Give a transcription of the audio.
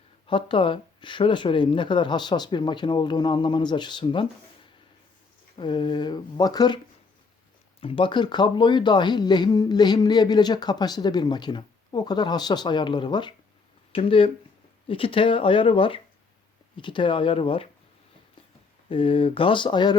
Hatta şöyle söyleyeyim, ne kadar hassas bir makine olduğunu anlamanız açısından. Bakır kabloyu dahi lehimleyebilecek kapasitede bir makine. O kadar hassas ayarları var. Şimdi 2T ayarı var. 2T ayarı var. Gaz ayarı.